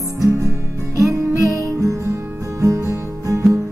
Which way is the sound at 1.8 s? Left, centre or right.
Right.